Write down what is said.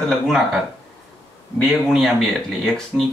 એટલે ગુણાકાર 2 ગુણ્યા 2 એટલે એક્સની.